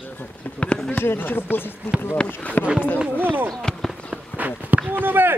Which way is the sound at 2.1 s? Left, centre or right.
Left.